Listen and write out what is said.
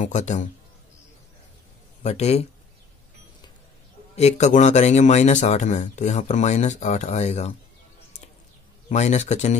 का त्यों बटे 1 का गुणा करेंगे -8 में, तो यहाँ पर -8 आएगा, माइनस का चिन्ह।